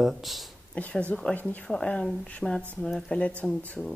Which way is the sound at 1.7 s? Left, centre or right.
Centre.